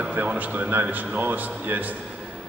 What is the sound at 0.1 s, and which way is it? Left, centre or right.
Speech, right.